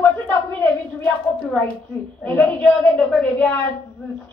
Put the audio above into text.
Wetudda ku bino ebintu bya copyright, engeri gyoyogeddeko ebyo ebya.